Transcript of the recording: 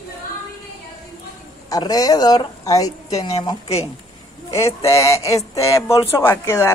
Alrededor, ahí tenemos que este bolso va a quedar.